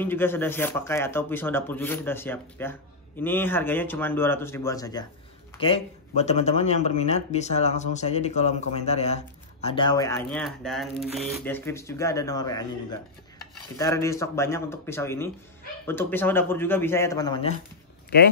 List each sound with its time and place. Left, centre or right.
0.0 s a man's voice: centre
13.7 s a man's voice: centre